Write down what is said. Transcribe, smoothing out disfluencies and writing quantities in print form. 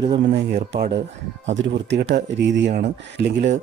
എന്ന ഏർപ്പാട് അതൊരു വൃത്തികെട്ട രീതിയാണ്. അല്ലെങ്കിൽ.